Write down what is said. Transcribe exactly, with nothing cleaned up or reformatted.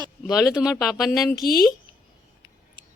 বলো, তোমার পাপার নাম কি?